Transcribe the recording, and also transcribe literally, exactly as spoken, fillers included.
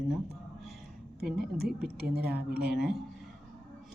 പിന്നെ ഇത് പിറ്റേന്ന് രാവിലെയാണ്.